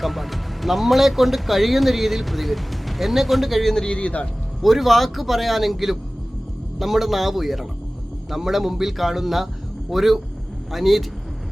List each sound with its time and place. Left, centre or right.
0.0 s speech: centre
3.8 s speech: left
4.6 s speech: centre